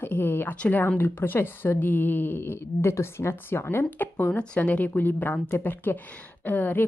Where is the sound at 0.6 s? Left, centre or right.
Left.